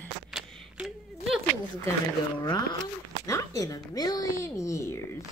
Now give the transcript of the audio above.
Nothing's gonna go wrong. Not in a million years.